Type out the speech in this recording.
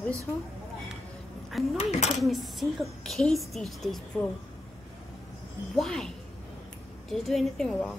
This one? I'm not even getting a single case these days, bro. Why? Did I do anything wrong?